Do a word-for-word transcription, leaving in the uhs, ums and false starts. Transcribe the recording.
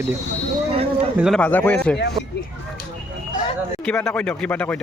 মিলনে ভাজা কৈ আছে। কিবা এটা কৈ দিয়ক, কিবা এটা কৈ দিয়ক।